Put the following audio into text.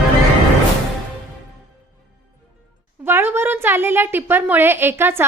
वाळू भरून चाललेल्या टिप्परमुळे एकाचा